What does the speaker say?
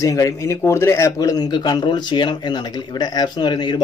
ചെയ്യാൻ കഴിയും. ഇനി കൂടുതൽ ആപ്പുകൾ നിങ്ങൾക്ക് കൺട്രോൾ ചെയ്യണം എന്നുണ്ടെങ്കിൽ ഇവിടെ ആപ്സ് എന്ന് പറയുന്ന ഈ ഒരു